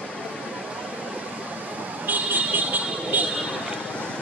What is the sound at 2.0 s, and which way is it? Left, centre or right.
Vehicle, right.